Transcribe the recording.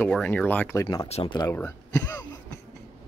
And you're likely to knock something over.